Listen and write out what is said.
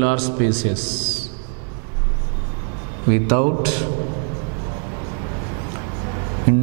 Spaces, without.